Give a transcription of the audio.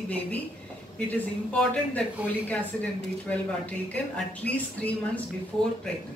Baby, it is important that folic acid and B12 are taken at least 3 months before pregnancy.